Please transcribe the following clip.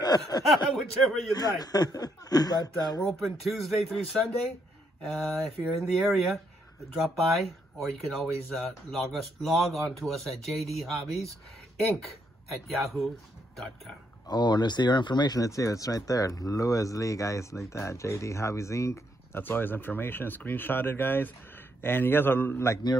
Whichever you like. But we're open Tuesday through Sunday. If you're in the area, drop by, or you can always log on to us at jdhobbiesinc@yahoo.com. Oh, let's see your information. Let's see. It's right there. Louis Lee, guys, like that. JD Hobbies Inc. That's all his information. Screenshotted, guys. And you guys are like near.